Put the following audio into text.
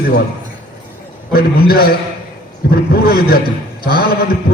వాళ్ళు. కాబట్టి ముందుగా ఇప్పుడు పూర్వ విద్యార్థులు చాలా మంది.